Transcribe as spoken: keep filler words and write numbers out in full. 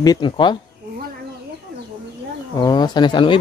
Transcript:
Bibit engkol? Muhun, anu ieu kan, anu bumi ieu anu. Oh, sanes anu.